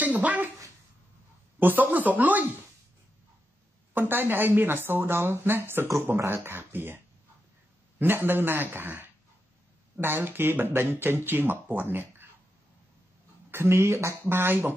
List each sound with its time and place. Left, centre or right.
0.0 s a sound: right
1.6 s speech: right
3.9 s speech: right
8.0 s speech: right
13.5 s speech: right